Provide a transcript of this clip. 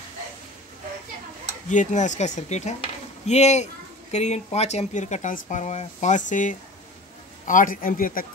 ये इतना इसका सर्किट है। ये करीबन 5 एम्पियर का ट्रांसफार्मर है, 5 से 8 एम्पियर तक।